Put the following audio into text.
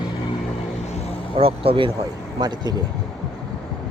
রক্ত বের হয় মাটি থেকে।